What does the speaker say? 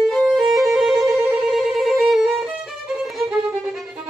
(no speech)